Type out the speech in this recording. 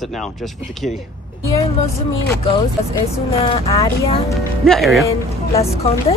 It now, just for the kitty. Here in Los Dominicos es una área Yeah, area. En Las Condes.